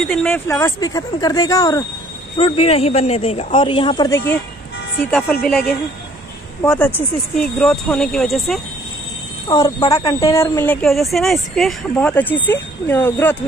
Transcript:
दिन में फ्लावर्स भी ख़त्म कर देगा और फ्रूट भी नहीं बनने देगा। और यहाँ पर देखिए सीताफल भी लगे हैं, बहुत अच्छी सी इसकी ग्रोथ होने की वजह से और बड़ा कंटेनर मिलने की वजह से ना इसके बहुत अच्छी सी ग्रोथ।